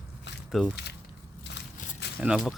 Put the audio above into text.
Ito. Ano,